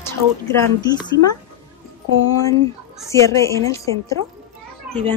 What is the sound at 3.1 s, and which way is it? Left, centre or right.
Speech, centre.